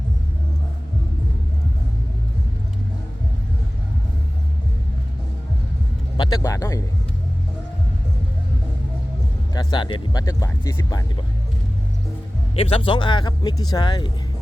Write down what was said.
บัตรจักบาทเนาะนี่ กาซาเด็ดบัตรจักบาท40 บาทดีป่ะ M32R ครับมิกที่ใช้